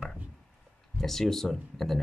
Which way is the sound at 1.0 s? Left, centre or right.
Centre.